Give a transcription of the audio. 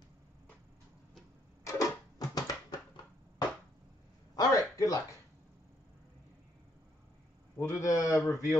All right, good luck. We'll do the reveal.